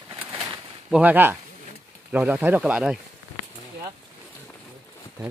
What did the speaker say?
Bồ hoa cả. Rồi rồi, thấy rồi các bạn ơi. Thấy.